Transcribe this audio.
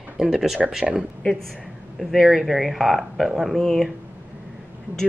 in the description. It's very, very hot, but let me do